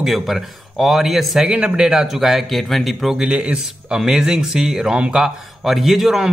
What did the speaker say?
के ऊपर। और ये सेकंड अपडेट आ चुका है K20 Pro के लिए इस अमेजिंग सी रोम का। और ये जो रोम